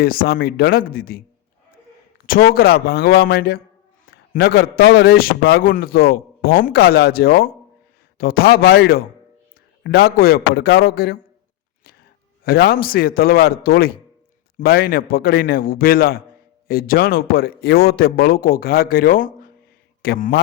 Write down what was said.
સામી ડણક દીધી. છોકરા ભાંગવા માંડ્યા, નકર તળ રેશ ભાગુન તો ભોમકા લાજે હો. તો થા ભાઈડો, ડાકુએ પડકારો કર્યો. રામસિંહે તલવાર તોડી બાઈને પકડીને ઊભેલા એ જણ ઉપર એવો તે બળકો ઘા કર્યો કે.